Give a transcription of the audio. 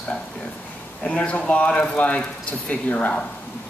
Perspective. And there's a lot of like to figure out.